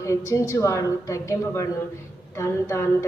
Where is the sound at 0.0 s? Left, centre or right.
Left.